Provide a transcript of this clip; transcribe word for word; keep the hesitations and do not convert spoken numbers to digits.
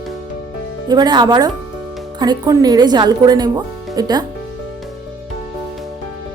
এবারে আবারও খানিকক্ষণ নেড়ে জাল করে নেব এটা।